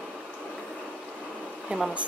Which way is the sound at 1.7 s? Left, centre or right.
Right.